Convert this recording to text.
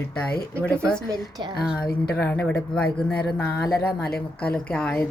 ഇരുട്ടായി. ഇവിടെ ഇപ്പോൾ വിന്ററാണ്. ഇവിടെ ഇപ്പോൾ വൈകുന്നേരം 4:30 4:45 ആയത്.